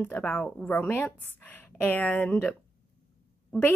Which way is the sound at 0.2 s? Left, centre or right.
Centre.